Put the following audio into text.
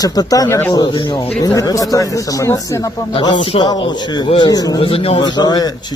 Ще питання було до нього. Він Ви відпустив питаєтеся мене. Хлопці, напевно. Вас Так, а що, цікаво, чи ви за нього вважає, чи